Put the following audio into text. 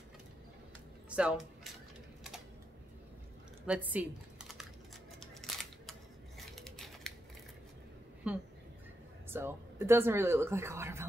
So let's see. So it doesn't really look like a watermelon.